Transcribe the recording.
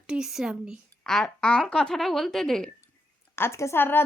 বিশ্রাম নিই। আর আমার কথাটা বলতে দে। আজকে সারা।